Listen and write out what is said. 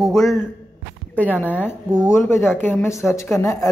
Google पे जाना है। गूगल पे जाके हमें सर्च करना है।